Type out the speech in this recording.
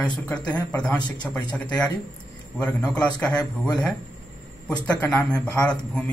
शुरू करते हैं प्रधान शिक्षक परीक्षा की तैयारी। वर्ग 9 क्लास का है, भूगोल है। पुस्तक का नाम है भारत भूमि।